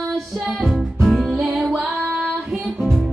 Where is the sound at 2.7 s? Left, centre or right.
Centre.